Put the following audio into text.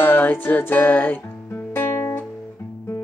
Today.